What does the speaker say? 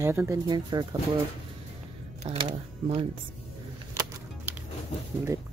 I haven't been here for a couple of months. Lip.